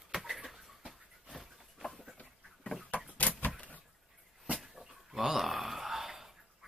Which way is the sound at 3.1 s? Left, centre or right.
Left.